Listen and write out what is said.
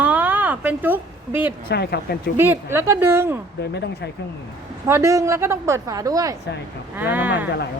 อ๋อ เป็นจุกบิด ใช่ครับเป็นจุก บิดแล้วก็ดึง โดยไม่ต้องใช้เครื่องมือ พอดึงแล้วก็ต้องเปิดฝาด้วย ใช่ครับ แล้วน้ำมันจะไหล